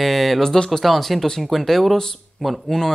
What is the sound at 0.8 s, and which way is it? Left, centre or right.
Speech, centre.